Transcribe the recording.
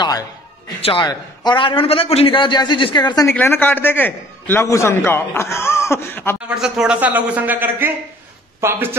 चाय चाय। और आज मैंने पता कुछ नहीं करा, जैसे जिसके घर से निकले ना काट दे के लघु शंका। अब से थोड़ा सा लघु शंका करके वापस।